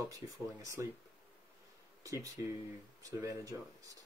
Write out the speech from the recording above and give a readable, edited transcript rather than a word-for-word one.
Stops you falling asleep, keeps you sort of energized.